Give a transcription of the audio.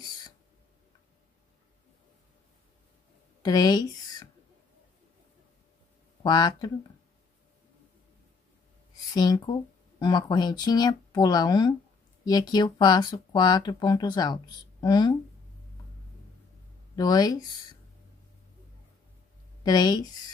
3, 4, 5, uma correntinha, pula um, e aqui eu faço 4 pontos altos. 1, 2, 3,